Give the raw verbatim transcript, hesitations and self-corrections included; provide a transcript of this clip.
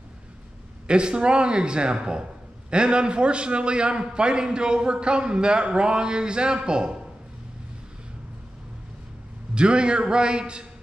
It's the wrong example. And unfortunately, I'm fighting to overcome that wrong example. Doing it right.